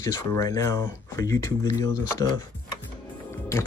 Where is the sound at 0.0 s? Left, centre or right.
Centre.